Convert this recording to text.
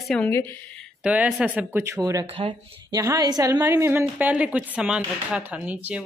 होंगे, तो ऐसा सब कुछ हो रखा है। यहाँ इस अलमारी में मैंने पहले कुछ सामान रखा था नीचे।